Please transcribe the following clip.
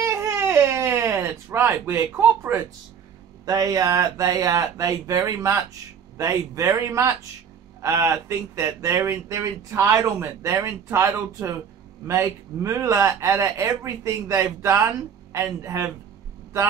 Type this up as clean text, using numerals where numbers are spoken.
That's right, where corporates, they very much think that they're in their entitlement. They're entitled to make moolah out of everything they've done and have done.